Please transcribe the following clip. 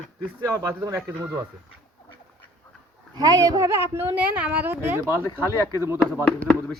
দিচ্ছি, আমার বালতি তখন 1 কেজি মধু আছে। হ্যাঁ, এভাবে আপনিও নেন, আমারও দেন। এই যে বালতি খালি 1 কেজি মধু আছে, বালতির ভিতরে মধু বেশি।